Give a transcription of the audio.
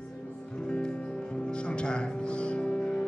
Sometimes.